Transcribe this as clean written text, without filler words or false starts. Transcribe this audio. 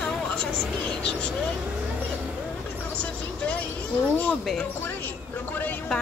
Não, faz o seguinte, vê aí um Uber pra você vir ver aí. Uber. Procura aí um.